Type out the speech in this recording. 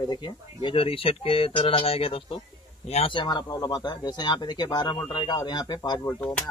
देखिए ये जो रीसेट के तरह लगाया गया दोस्तों, यहाँ से हमारा प्रॉब्लम आता है। जैसे यहाँ पे देखिए 12 वोल्ट रहेगा और यहाँ पे 5 वोल्ट, तो मैं